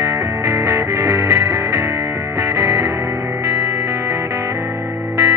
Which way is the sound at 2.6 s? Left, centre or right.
Right.